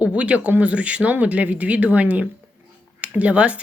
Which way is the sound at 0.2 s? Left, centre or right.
Right.